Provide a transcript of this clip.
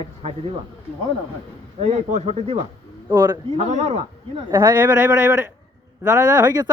60 দিবা? হবে না ভাই। এই 65 দিবা? ওর খাবা মারবা? হ্যাঁ, এবারে এবারে এবারে দাঁড়া দাঁড়া হয়ে গেছে।